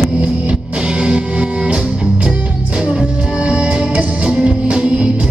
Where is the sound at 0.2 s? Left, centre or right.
Right.